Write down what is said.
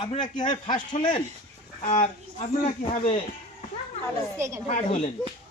আপনারা কিভাবে ফার্স্ট হলেন আর আপনারা কিভাবে থার্ড হলেন?